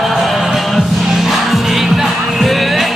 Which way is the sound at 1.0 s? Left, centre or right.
Centre.